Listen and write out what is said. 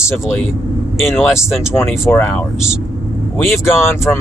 In less than 24 hours. We've gone from